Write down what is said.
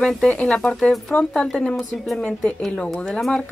En la parte frontal tenemos simplemente el logo de la marca.